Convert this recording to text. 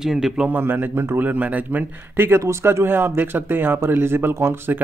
In diploma management, rural management, ठीक है। तो उसका जो है आप देख सकते हैं यहाँ पर एलिजिबल कौन से।